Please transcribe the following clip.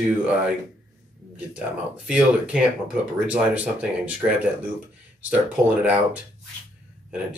To get I'm out in the field or camp, I'll put up a ridge line or something. I can just grab that loop, start pulling it out, and it